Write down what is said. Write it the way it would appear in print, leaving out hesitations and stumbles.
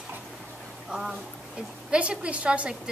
It basically starts like